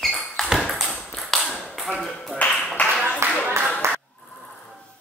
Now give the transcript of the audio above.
Kante.